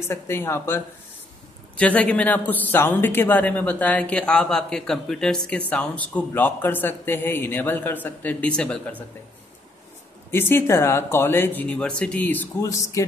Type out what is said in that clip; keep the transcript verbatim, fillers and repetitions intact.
सकते हैं यहाँ पर। जैसा कि मैंने आपको साउंड के बारे में बताया कि आप आपके कंप्यूटर्स के साउंड्स को ब्लॉक कर सकते हैं, इनेबल कर सकते हैं, डिसेबल कर सकते हैं। इसी तरह college, university, schools के।